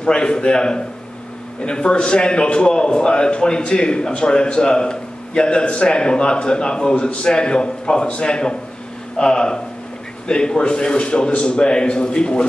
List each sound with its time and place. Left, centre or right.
0.0 s a man's voice: left